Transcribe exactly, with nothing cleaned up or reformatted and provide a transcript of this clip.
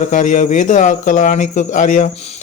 कार्य वेद कला आणि आर्य.